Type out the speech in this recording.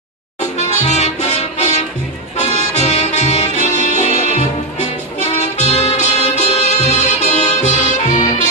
(no speech)